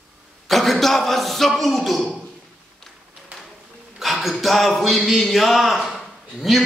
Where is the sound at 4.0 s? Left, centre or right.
Centre.